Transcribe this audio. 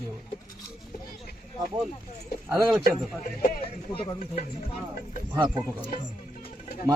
आलं का लक्षात? हा, फोटो काढून.